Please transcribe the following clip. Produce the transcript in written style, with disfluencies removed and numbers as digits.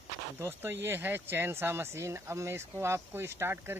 दोस्तों ये है चैनसा मशीन। अब मैं इसको आपको स्टार्ट कर।